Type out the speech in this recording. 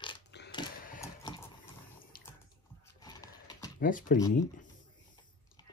That's pretty neat.